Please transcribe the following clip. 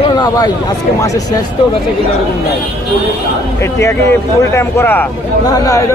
না ভাই, আজকে মাসের শেষ তো, বেচা কিনা এরকম নাই। এই টিয়া কি ফুল টাইম করা? না না, এটা।